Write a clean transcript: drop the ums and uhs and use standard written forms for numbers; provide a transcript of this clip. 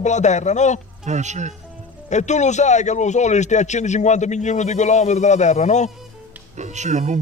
La Terra, no? Sì. E tu lo sai che lo Sole stia a 150 milioni di chilometri dalla Terra, no? Sì, è.